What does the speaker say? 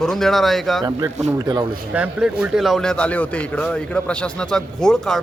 भरून देणार आहे का? पॅम्पलेट पण उलटे लावले. पॅम्पलेट उलटे लावण्यात आले होते. इकडं प्रशासनाचा घोळ.